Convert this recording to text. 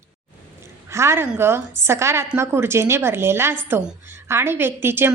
हा रंग सकारात्मक ऊर्जेने भरलेला असतो आणि व्यक्तीचे.